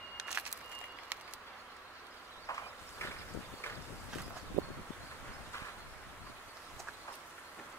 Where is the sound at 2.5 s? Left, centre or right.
Left.